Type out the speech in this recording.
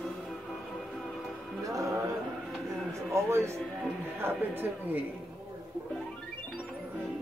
No, it's always happened to me.